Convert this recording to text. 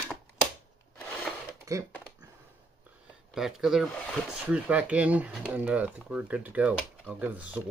Okay, back together, put the screws back in, and I think we're good to go. I'll give this a